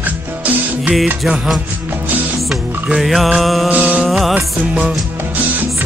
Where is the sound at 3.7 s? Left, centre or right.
Right.